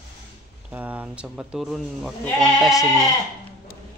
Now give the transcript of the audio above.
Dan sempat turun waktu kontes ini.